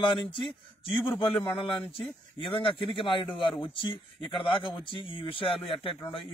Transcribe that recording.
నుంచి చీపురుపల్లి మండలం నుంచి ఈ విధంగా కినికి నాయుడు గారు వచ్చి ఇక్కడ దాకా వచ్చి ఈ విషయాలు ఎట్టెట్టు.